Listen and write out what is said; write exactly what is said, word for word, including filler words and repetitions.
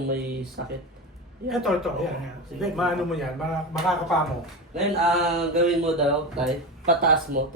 May sakit. Ito, ito. Yan, yan. Hindi, maano mo yan. Maka- Makakapa mo. Ngayon, ang gawin mo daw, tay, pataas mo.